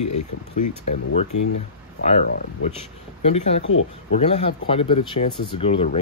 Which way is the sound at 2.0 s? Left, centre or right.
Left.